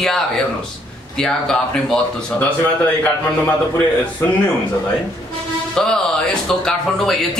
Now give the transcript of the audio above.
तिहार हेर्नुहोस्, तिहारको आफ्नै महत्त्व छ। दसैँमा त काठमाडौँमा त पुरै शून्य हुन्छ त है। तर यस्तो काठमाडौँमा यति।